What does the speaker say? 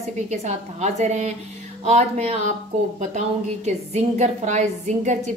Recipe के साथ हाजिर हैं। आज मैं आपको बताऊंगी कि zinger fry, zinger chips.